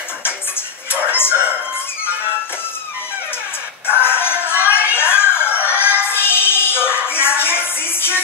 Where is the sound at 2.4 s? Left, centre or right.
Left.